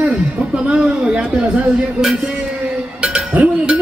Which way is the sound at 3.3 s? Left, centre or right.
Right.